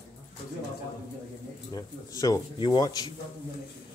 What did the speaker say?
Yeah. So, you watch.